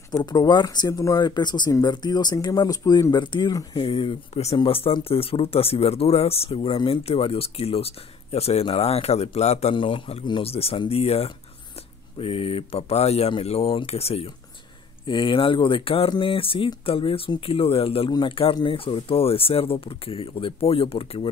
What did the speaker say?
Por probar, 109 pesos invertidos. ¿En qué más los pude invertir? Pues en bastantes frutas y verduras, seguramente varios kilos, ya sea de naranja, de plátano, algunos de sandía, papaya, melón, qué sé yo. En algo de carne, sí, tal vez un kilo de alguna carne, sobre todo de cerdo o de pollo, porque bueno,